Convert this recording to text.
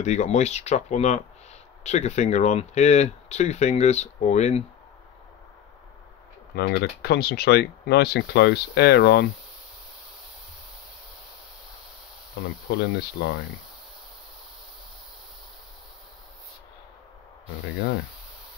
Whether you got moisture trap or not. Trigger finger on here, two fingers or in. And I'm going to concentrate nice and close, air on, and I'm pulling this line. There we go.